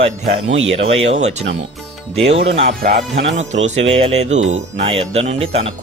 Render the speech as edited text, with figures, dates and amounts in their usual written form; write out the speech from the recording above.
అధ్యాయము 20వ వచనము. దేవుడు నా ప్రార్థనను త్రోసివేయలేదు, నా యొద్ద నుండి తన